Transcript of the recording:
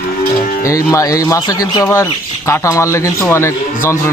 এই মাছে কিন্তু আবার কাটা মারলে কিন্তু অনেক যন্ত্রণা।